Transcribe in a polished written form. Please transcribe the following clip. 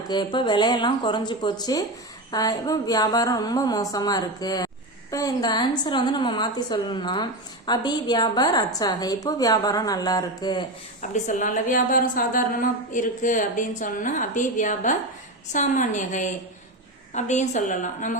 இப்போ விலையெல்லாம் குறைஞ்சி போச்சு. இப்போ வியாபாரம் ரொம்ப மோசமாக இருக்குது. இப்போ இந்த ஆன்சரை வந்து நம்ம மாற்றி சொல்லணும்னா அபி வியாபார் அச்சாக, இப்போ வியாபாரம் நல்லா இருக்கு அப்படி சொல்லலாம். இல்லை வியாபாரம் சாதாரணமாக இருக்குது அப்படின்னு சொன்னால் அபி வியாபார் சாமானியகை அப்படின்னு சொல்லலாம். நம்ம.